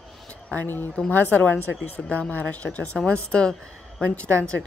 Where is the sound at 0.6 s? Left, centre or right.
Left.